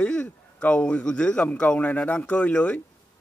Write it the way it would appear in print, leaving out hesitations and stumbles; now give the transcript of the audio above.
Cầu dưới gầm cầu này là đang cơi lưới.